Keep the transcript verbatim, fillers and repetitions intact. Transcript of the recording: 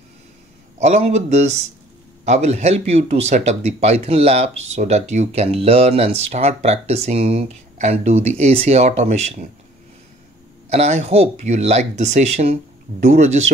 Along with this, I will help you to set up the Python lab so that you can learn and start practicing and do the A C I automation. And I hope you liked the session. Do register.